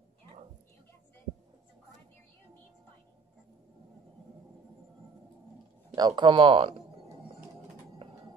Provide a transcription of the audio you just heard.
Now come on.